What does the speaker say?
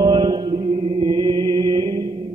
الضالين.